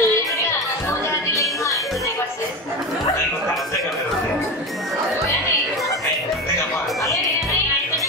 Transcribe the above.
नहीं। नहीं।